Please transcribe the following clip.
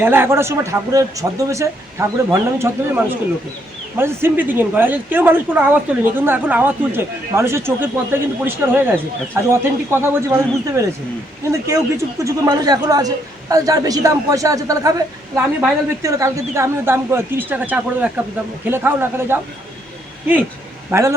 বেলা 11টার সময় ঠাকুরের ছদ্মবেশে, ঠাকুরের ভণ্ডামি ছদ্মবেশে মানুষকে লোকে মানুষের সিম্পিতি গেন করে। আজ কেউ মানুষ কোনো আওয়াজ তোলেনি, কিন্তু এখন আওয়াজ তুলছে। মানুষের চোখের পর্দা কিন্তু পরিষ্কার হয়ে গেছে। আজ অথেন্টিক কথা বলছি, মানুষ বুঝতে পেরেছে। কিন্তু কেউ কিছু কিছু মানুষ এখনও আছে, তাহলে যার বেশি দাম পয়সা আছে তাহলে খাবে। তাহলে আমি ভাইরাল ব্যক্তি হলে কালকের দিকে আমিও দাম 30 টাকা চা করে দেবো এক কাপ দাম, খেলে খাও না খেলে যাও। কি ভাইরাল।